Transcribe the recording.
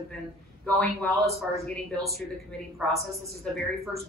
Have been going well as far as getting bills through the committee process. This is the very first